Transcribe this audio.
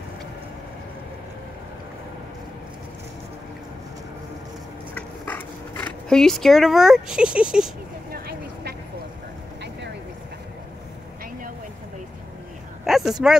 Are you scared of her? She says, no, I'm respectful of her. I'm very respectful. I know when somebody's telling me That's a smart